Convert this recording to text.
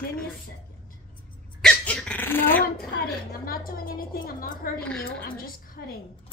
Give me a second. No, I'm cutting. I'm not doing anything. I'm not hurting you. I'm just cutting.